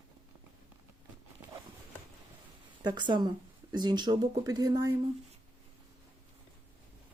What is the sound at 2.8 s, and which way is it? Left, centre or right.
Speech, centre.